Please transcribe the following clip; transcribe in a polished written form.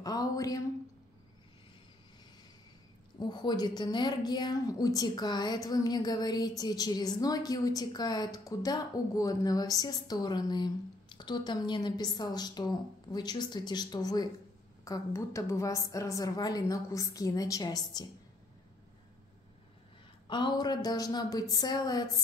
Ауре уходит энергия, утекает, вы мне говорите, через ноги утекает, куда угодно, во все стороны. Кто-то мне написал, что вы чувствуете, что вы как будто бы вас разорвали на куски, на части. Аура должна быть целая.